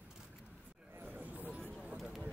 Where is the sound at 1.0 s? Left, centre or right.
Right.